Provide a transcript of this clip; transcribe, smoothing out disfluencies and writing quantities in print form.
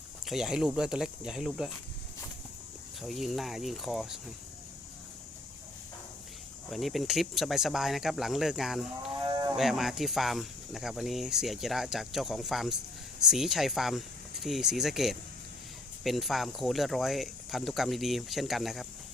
เขาอยากให้ลูบด้วยตัวเล็กอยากให้ลูบด้วย เขายื่นหน้ายื่นคอ วันนี้เป็นคลิปสบายๆนะครับ หลังเลิกงาน แวะมาที่ฟาร์มนะครับ วันนี้เสี่ยจิระจากเจ้าของฟาร์มศรีชัยฟาร์มที่ศรีสะเกษ เป็นฟาร์มโคเลือดร้อยพันธุกรรมดีๆเช่นกันนะครับ